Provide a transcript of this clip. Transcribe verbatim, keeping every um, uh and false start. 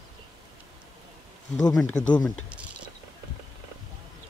दो मिनट के दो मिनट।